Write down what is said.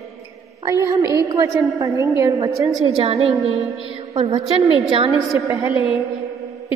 आइए हम एक वचन पढ़ेंगे और वचन से जानेंगे। और वचन में जाने से पहले।